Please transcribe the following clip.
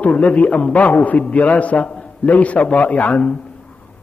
الذي أمضاه في الدراسة ليس ضائعا.